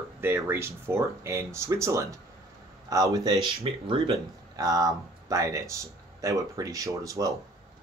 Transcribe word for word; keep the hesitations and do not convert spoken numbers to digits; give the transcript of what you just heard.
Their reason for it, and Switzerland uh, with their Schmidt-Rubin um, bayonets. They were pretty short as well.